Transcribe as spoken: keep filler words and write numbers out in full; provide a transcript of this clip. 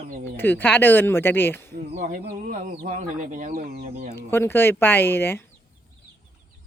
ถือค้าเดินหมดจากดิ อืมบอกให้เบิ่งว่ามึงคลองเห็นเป็นหยังเบิ่งเป็นหยัง คนเคยไปเด้